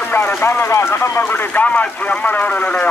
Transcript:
தாலுகா கடம்பங்குடி காமாட்சி அம்மன் அவர்களுடைய.